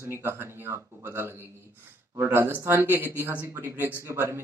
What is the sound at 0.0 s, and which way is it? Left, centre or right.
Speech, right.